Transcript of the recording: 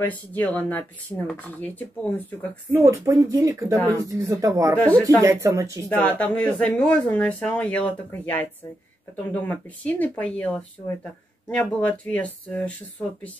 Я сидела на апельсиновой диете полностью, как... Ну вот в понедельник, когда мы ездили за товаром, помните, яйца начистила? Да, там я замерзла, но я все равно ела только яйца. Потом дома апельсины поела, все это. У меня был отвес 650.